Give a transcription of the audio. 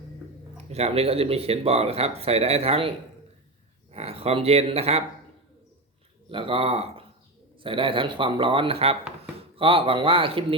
นะครับนี่ก็จะมีเขียนบอกนะครับ ใส่ได้ทั้ง ความเย็นนะครับ แล้วก็ ใส่ได้ทั้งความร้อนนะครับ ก็หวังว่าคลิปนี้